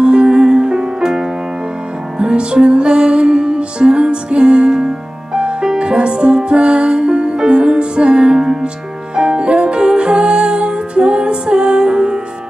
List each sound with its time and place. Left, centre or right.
0.0 s music: right